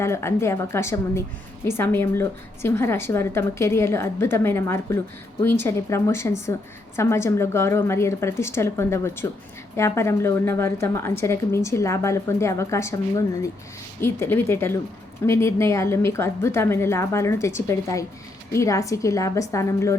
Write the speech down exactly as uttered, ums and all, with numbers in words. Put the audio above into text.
అందే అవకాశం ఉంది. ఈ సమయంలో సింహరాశి వారు తమ కెరియర్లో అద్భుతమైన మార్పులు, ఊహించని ప్రమోషన్స్, సమాజంలో గౌరవ మర్యాద ప్రతిష్టలు పొందవచ్చు. వ్యాపారంలో ఉన్నవారు తమ అంచనాకు మించి లాభాలు పొందే అవకాశం ఉన్నది. ఈ తెలివితేటలు, మీ నిర్ణయాలు మీకు అద్భుతమైన లాభాలను తెచ్చిపెడతాయి. ఈ రాశికి లాభస్థానంలో.